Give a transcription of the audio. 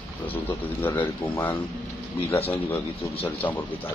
Terus untuk terhindar dari kuman, bilasnya juga gitu, bisa dicampur.